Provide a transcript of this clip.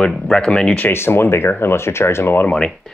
Would recommend you chase someone bigger unless you're charging them a lot of money.